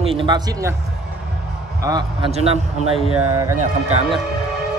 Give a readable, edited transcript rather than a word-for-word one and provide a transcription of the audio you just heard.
Nghìn bao ship nha. Đó, hàng số 5 hôm nay cả nhà thông cảm nha.